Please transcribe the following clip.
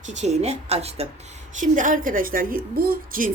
Çiçeğini açtı. Şimdi arkadaşlar bu cins.